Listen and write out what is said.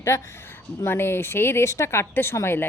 মানে সেই রেশটা কাটতে সময় লাগে।